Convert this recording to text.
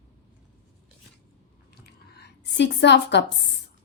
Six of Cups.